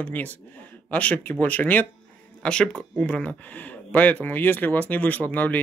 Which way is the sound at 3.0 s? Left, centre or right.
Left.